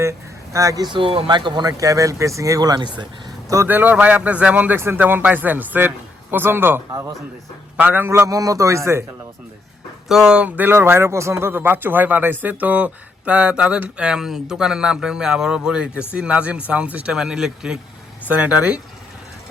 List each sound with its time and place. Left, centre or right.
0.0 s a sound: right
1.6 s speech: right
3.7 s a man's voice: right
7.8 s speech: right
8.0 s a man's voice: right
8.3 s speech: right
10.1 s speech: centre
10.3 s speech: right
10.8 s speech: right; by 17.7 s centre
18.3 s speech: right